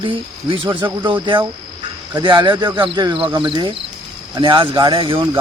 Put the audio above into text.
20 वर्ष कुठं होत्या हो? कधी आल्या होत्या का आमच्या विभागामध्ये? आणि आज गाड्या घेऊन.